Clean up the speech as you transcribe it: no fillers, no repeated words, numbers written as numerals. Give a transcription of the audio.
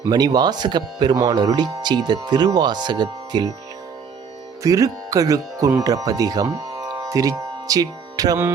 மணிவாசகப் பெருமான் அருளிச் செய்த திருவாசகத்தில் திருக்கழுக்குன்ற பதிகம். திருச்சிற்றம்பலம்.